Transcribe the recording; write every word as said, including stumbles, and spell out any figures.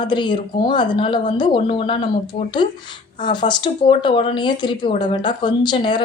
மாதிரி இருக்கும். அதனால வந்து ஒன்று ஒன்றா நம்ம போட்டு ஃபஸ்ட்டு போட்ட உடனேயே திருப்பி விட வேண்டாம். கொஞ்சம் நேரம்.